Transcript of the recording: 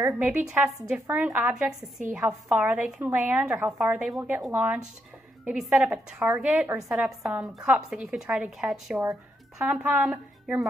Maybe test different objects to see how far they can land or how far they will get launched. Maybe set up a target or set up some cups that you could try to catch your pom-pom, your